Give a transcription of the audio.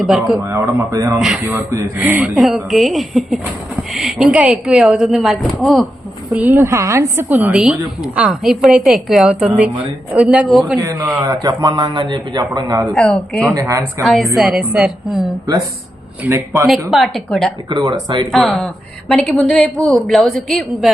Work. ఎవడమ్మా 1500కి work చేసేది మరి? Okay, ఇంకా ఎక్కువే అవుతుంది మాకు. ఓ, ఫుల్ హ్యాండ్స్ ఉంది. ఇప్పుడు చెప్పు. ఇప్పుడైతే ఎక్కువే అవుతుంది. మరి ఇందాక ఓపెన్ ఊరికే చెప్పమన్నాం అని చెప్పి చెప్పడం కాదు. చూడండి, హ్యాండ్స్. సరే sir. Plus neck part. Neck part కూడా. ఇక్కడ కూడా సైడ్. మనకి ముందు వైపు బ్లౌజ్ కి.